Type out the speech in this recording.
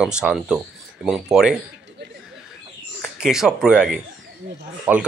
শান্ত এবং পরে কেশব প্রয়াগে।